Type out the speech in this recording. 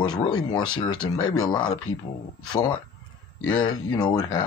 Was really more serious than maybe a lot of people thought. Yeah, you know, it happened.